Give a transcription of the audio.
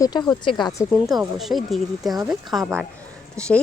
সেটা হচ্ছে গাছে কিন্তু অবশ্যই দিয়ে দিতে হবে খাবার। তো সেই।